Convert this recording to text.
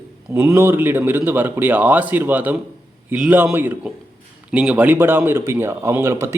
முன்னோர்களிடமிருந்து வரக்கூடிய ஆசீர்வாதம் இல்லாமல் இருக்கும். நீங்கள் வழிபடாமல் இருப்பீங்க. அவங்கள பற்றி.